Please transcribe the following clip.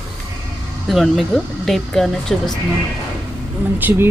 ఇదిగోండి, మీకు డీప్గానే చూపిస్తున్నాను. మంచి.